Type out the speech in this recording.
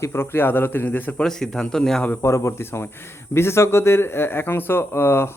প্রক্রিয়া আদালতের নির্দেশের পরে সিদ্ধান্ত নেওয়া হবে পরবর্তী সময়। বিশেষজ্ঞদের একাংশ।